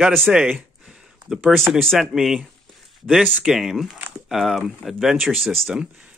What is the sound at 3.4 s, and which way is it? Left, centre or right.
Speech, centre.